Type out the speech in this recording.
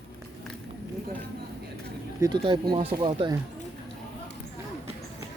Dito tayo pumasok ata eh.